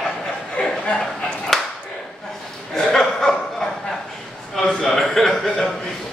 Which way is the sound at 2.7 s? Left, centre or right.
Centre.